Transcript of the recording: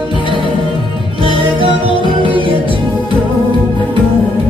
내가 너를 위해.